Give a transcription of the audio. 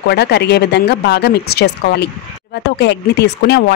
కూడా కరిగే విధంగా బాగా మిక్స్ చేసుకోవాలి. తర్వాత ఒక ఎగ్ని తీసుకుని ఆ